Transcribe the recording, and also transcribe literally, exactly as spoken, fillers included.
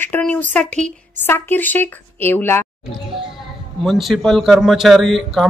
न्यूजसाठी साकीर शेख, येवला. म्युन्सिपल कर्मचारी काम.